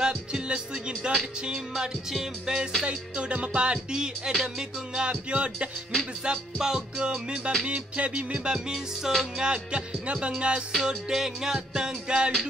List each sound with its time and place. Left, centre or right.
0.0 s music: centre
2.8 s speech: centre
4.3 s music: centre
4.9 s speech: centre
6.2 s music: centre
7.6 s speech: right
8.7 s music: centre
9.4 s speech: centre
10.8 s music: centre